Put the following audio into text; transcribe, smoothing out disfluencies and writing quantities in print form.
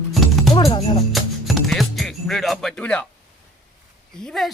അങ്ങോട്ട് കളഞ്ഞാലോ. വേസ്റ്റ് ഇവിടെ ഇടാൻ പറ്റൂല. ഈ.